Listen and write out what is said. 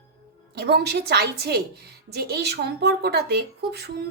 এবং সে চাইছে যে এই সম্পর্কটাতে খুব সুন্দর।